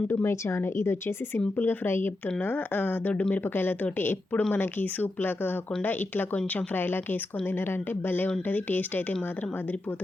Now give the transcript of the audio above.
To my channel. ఇది వచ్చేసి సింపుల్గా ఫ్రై చెప్తున్నా, దొడ్డు మిరపకాయలతోటి. ఎప్పుడు మనకి సూప్ లాగా కాకుండా ఇట్లా కొంచెం ఫ్రై లాగా వేసుకొని తిన్నారంటే భలే ఉంటుంది. టేస్ట్ అయితే మాత్రం అదిరిపోతుంది.